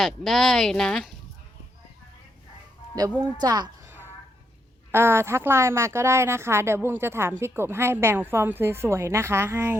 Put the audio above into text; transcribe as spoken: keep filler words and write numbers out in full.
ากได้นะ เดี๋ยวบุ้งจะ เอ่อทักไลน์มาก็ได้นะคะ เดี๋ยวบุ้งจะถามพี่กบให้แบ่งฟอร์มสวยๆนะคะให้